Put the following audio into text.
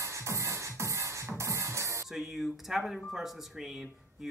So you tap on different parts of the screen, you